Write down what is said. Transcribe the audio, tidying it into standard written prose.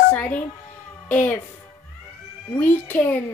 Deciding if we can.